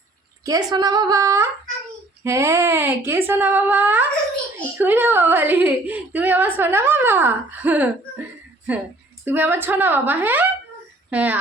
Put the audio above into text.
কে সোনা বাবা? হ্যাঁ, কে সোনা বাবা? ওরে বাবালি, তুমি আমার সোনা বাবা, তুমি আমার সোনা বাবা। হ্যাঁ হ্যাঁ।